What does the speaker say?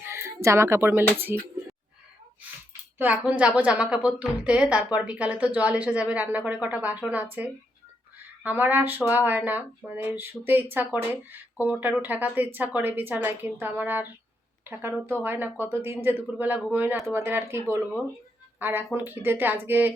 জামা কাপড় মেলেছি। তো এখন যাব জামা কাপড় তুলতে, তারপর বিকালে তো জল এসে যাবে, রান্নাঘরে কটা বাসন আছে। আমার আর শোয়া হয় না, মানে শুতে ইচ্ছা করে, কোমরটা একটু ঠেকাতে ইচ্ছা করে বিছানায়, কিন্তু আমার আর ঠেকানো তো হয় না। কতদিন যে দুপুরবেলা ঘুমোই না, তোমাদের আর কি বলবো। আর এখন খিদেতে আজকে।